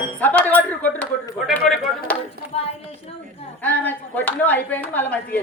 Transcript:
సపాటి కొట్టురు కొట్టురు కొట్టురు. కొట్టకొడి కొట్టు. మంచి కొట్టిన అయిపోయింది, మళ్ళీ మంచిగా.